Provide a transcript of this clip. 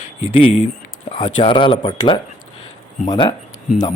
ఇది ఆచారాల పట్ల మన నమ్మకం.